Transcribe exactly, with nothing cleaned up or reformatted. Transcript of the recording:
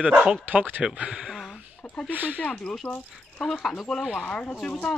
Talk talkative。嗯，他他就会这样，比如说他会喊着过来玩儿，他追不上。